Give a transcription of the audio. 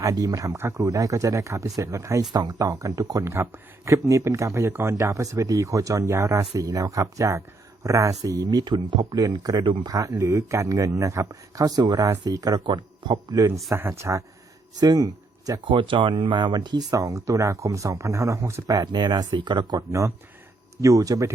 ID มาถามค่าครูได้ก็จะได้ค่าพิเศษลดให้ 2 ต่อกันทุกคนครับ คลิปนี้เป็นการพยากรณ์ดาวพฤหัสบดีโคจรย้ายราศีแล้วครับ จากราศีมิถุนภพเรือนกระดุมพระหรือการเงินนะครับ เข้าสู่ราศีกรกฎภพเรือนสหัชชะ ซึ่งจะโคจรมาวันที่ 2 ตุลาคม 2568 ในราศีกรกฎเนาะ อยู่จนไป